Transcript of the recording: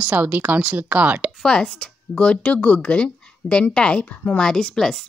Saudi Council card. First, go to Google, then type Mumaris Plus.